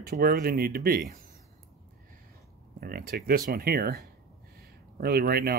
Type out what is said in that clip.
To wherever they need to be. We're going to take this one here. Really right now